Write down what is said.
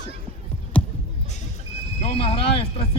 Тьома грає,